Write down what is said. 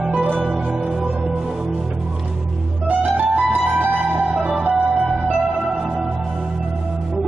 (no speech)